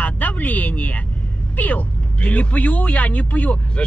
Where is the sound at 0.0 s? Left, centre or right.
Left.